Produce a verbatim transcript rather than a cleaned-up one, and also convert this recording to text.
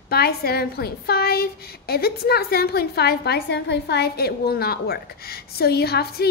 by seven point five. If it's not seven point five by seven point five, it will not work. So you have to